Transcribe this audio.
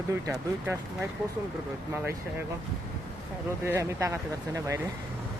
দুইটার সময় প্রচণ্ড রোদ মালয়েশিয়া। এখন রোদে আমি তাকাতে পারছি না বাইরে।